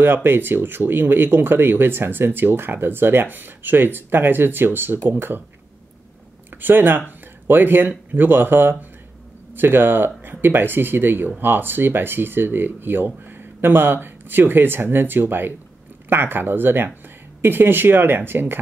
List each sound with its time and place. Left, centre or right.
0.0 s speech: right
6.6 s speech: right